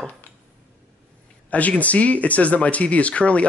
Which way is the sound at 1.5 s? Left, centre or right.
Left.